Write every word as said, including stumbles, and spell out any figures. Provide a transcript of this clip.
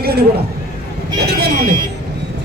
కూడా ఎదుర్కొని ఉండి.